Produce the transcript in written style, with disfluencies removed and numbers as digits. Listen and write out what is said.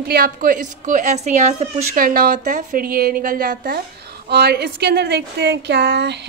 आपको इसको ऐसे यहाँ से पुश करना होता है, फिर ये निकल जाता है। और इसके अंदर देखते हैं क्या है।